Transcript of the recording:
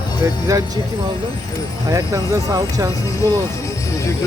Evet, güzel bir çekim oldu. Evet. Ayaklarınıza sağlık, şansınız bol olsun. Teşekkür.